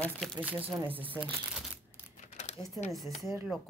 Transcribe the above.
Más que precioso neceser. Este neceser lo